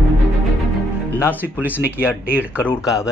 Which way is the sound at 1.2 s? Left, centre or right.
Left.